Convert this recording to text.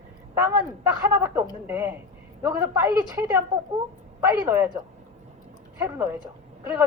땅은 딱 하나밖에 없는데 여기서 빨리 최대한 뽑고 빨리 넣어야죠. 새로 넣어야죠. 그래가지고.